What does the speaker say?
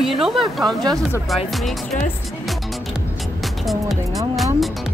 You know my prom dress was a bridesmaid's dress? So 我哋啱啱。